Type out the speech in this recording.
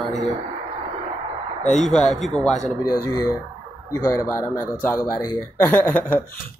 Here. Now, if you've been watching the videos, you've heard about it. I'm not gonna talk about it here.